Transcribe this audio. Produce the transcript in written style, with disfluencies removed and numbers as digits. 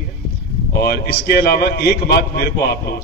और इसके अलावा एक बात मेरे को आप लोगों।